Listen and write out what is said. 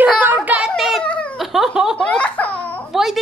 Forgot it! Why did